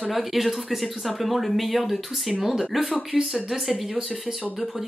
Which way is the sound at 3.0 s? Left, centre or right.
Right.